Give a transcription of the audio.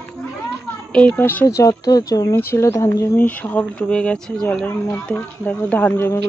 এই পাশে যত জমি ছিল ধান জমি সব ডুবে গেছে জলের মধ্যে। দেখো ধান জমি।